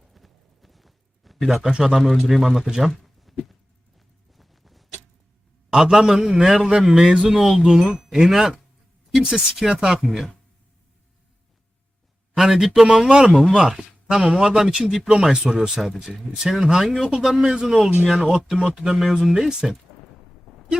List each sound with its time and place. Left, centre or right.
0.1 s clip-clop: centre
1.6 s speech: centre
4.4 s vehicle: centre
5.7 s speech: centre
9.6 s speech: centre
10.0 s speech: centre
12.4 s speech: centre
20.5 s a sound: centre